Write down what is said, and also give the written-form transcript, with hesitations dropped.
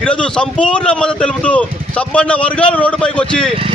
ఈరోజు సంపూర్ణ మద్దతు తెలుపుతూ సబ్బండ వర్గాలు రోడ్డుపైకి వచ్చి.